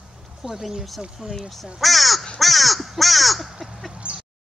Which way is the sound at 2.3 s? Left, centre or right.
Centre.